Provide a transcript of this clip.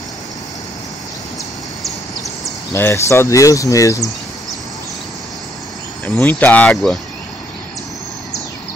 É só Deus mesmo. É muita água.